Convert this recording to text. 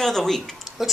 Of the week.